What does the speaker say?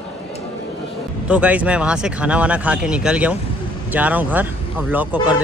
तो गाइज मैं वहाँ से खाना वाना खा के निकल गया हूँ, जा रहा हूँ घर। अब व्लॉग को कर।